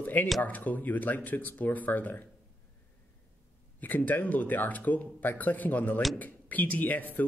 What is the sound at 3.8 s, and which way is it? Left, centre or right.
Speech, left.